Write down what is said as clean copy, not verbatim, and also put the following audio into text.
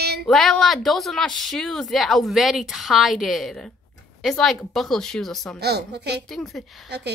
Layla, those are not shoes. They're already tied. It's like buckle shoes or something. Oh, okay. Things. Okay.